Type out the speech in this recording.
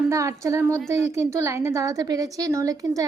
আমরা আটচালার মধ্যেই কিন্তু লাইনে দাঁড়াতে পেরেছি, নইলে কিন্তু।